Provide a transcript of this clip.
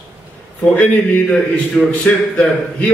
for any leader is to accept that he